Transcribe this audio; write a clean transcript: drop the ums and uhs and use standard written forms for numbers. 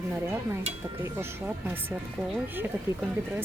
Нарядний, такий ошатний, святковий, ще такий комбідрес.